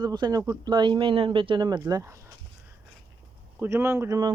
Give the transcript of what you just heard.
Bu sene kurtlar yemeğiyle beceremediler. Kocaman kocaman.